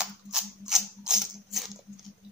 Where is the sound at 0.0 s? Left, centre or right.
Centre.